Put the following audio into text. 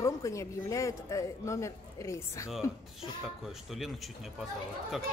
Громко не объявляют номер рейса. Да, что такое, что Лена чуть не опоздала. Как?